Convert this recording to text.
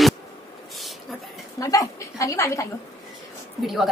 Not bad. Not bad. अगली बार भी खाइयो। वीडियो।